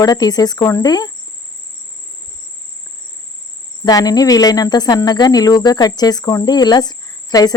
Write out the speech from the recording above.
కూడా తీసేసుకోండి. దానిని వీలైనంత సన్నగా నిలువుగా కట్ చేసుకోండి. ఇలా స్లైసెస్.